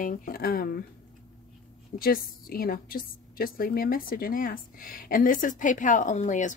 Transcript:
Just, you know, just leave me a message and ask. And this is PayPal only as